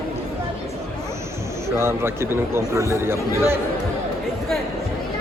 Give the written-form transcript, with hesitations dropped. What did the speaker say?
Şu an rakibinin kontrolleri yapılıyor.